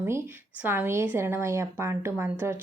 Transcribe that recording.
స్వామియే శరణమయ్యప్ప అంటూ.